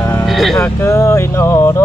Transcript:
ꞌhặc ới ꞌnọ,